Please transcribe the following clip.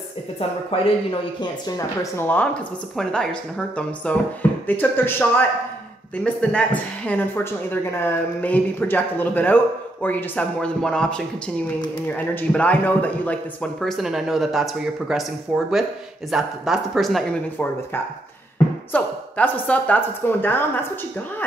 If it's unrequited, you know, you can't string that person along, because what's the point of that? You're just going to hurt them. So they took their shot, they missed the net, and unfortunately they're going to maybe project a little bit out, or you just have more than one option continuing in your energy. But I know that you like this one person, and I know that that's where you're progressing forward with, is that that's the person that you're moving forward with, Cap. So that's what's up. That's what's going down. That's what you got.